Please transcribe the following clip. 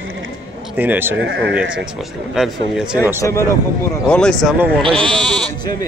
22 و200 تبارك الله، 1210. والله يسهل الأمور، الله يجزيك. الجميع.